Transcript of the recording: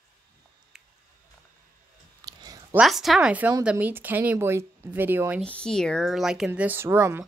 Last time I filmed the Meet Kenny Boy video in here, like in this room.